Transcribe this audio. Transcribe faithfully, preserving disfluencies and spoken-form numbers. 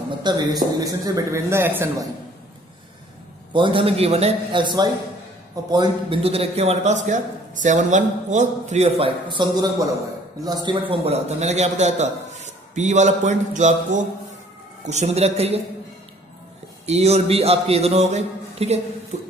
मतलब relationship between the x and y. Point हमें given है एक्स वाई और पॉइंट बिंदु दे रखे हमारे पास क्या सेवन वन और थ्री और फाइव, समदूरक बोला हुआ है, मतलब एस्टिमेट फॉर्म बोला हुआ था। मैंने क्या बताया था, पी वाला पॉइंट जो आपको क्वेश्चन में दे रखा है, ए और बी आपके ये दोनों हो गए, ठीक है। तो।